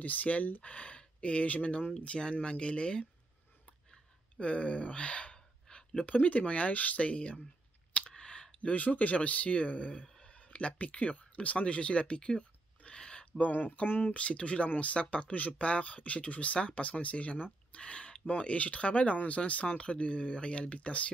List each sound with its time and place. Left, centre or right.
0.0 s speech: left
0.6 s speech: left
2.4 s speech: left
4.4 s gasp: left
6.0 s speech: left
8.1 s clicking: left
8.5 s speech: left
10.2 s a sound: left
13.5 s speech: left
14.1 s speech: left